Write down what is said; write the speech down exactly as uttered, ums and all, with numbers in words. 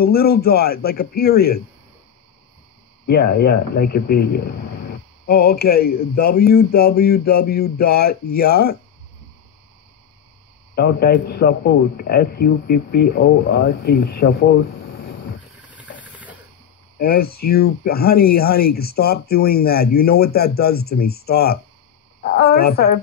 A little dot, like a period. Yeah, yeah, like a period. Oh, okay. W W W dot yeah. Now type support, S U P P O R T, support. S U, honey, honey, stop doing that. You know what that does to me. Stop. Stop. Oh, sorry.